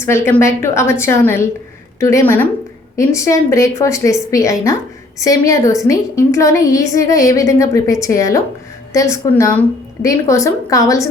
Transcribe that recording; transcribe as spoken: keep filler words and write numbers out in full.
Welcome back to our channel. Today మనం instant breakfast recipe అయిన సేమియా దోశని ఇంట్లోనే ఈజీగా ఏ విధంగా ప్రిపేర్ చేయాలో తెలుసుకుందాం. దీనికోసం కావాల్సిన